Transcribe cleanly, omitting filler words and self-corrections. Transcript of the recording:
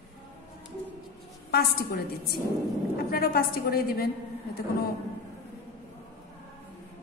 5টি করে দিচ্ছি, আপনারাও 5টি করেই দিবেন, এতে কোনো।